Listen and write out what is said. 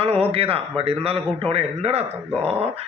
Okay தான். But இருந்தாலும் கூப்பிட்டோன்னே என்னடா தங்கம்.